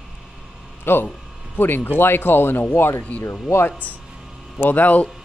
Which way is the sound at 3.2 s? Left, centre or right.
Left.